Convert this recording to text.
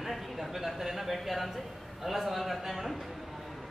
ना, ठीक है, घर पे करते रहना बैठ के आराम से। अगला सवाल करते हैं मैडम।